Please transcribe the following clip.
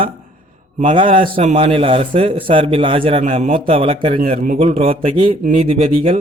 மகாராஷ்டிரா மாநில அரசு சார்பில் ஆஜரான மூத்த வழக்கறிஞர் முகுல் ரோத்தகி, நீதிபதிகள்